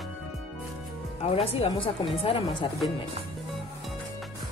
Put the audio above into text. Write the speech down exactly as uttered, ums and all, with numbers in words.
Ahora sí vamos a comenzar a amasar de nuevo.